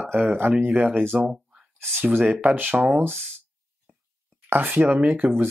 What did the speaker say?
À l'univers raison. Si vous n'avez pas de chance, affirmez que vous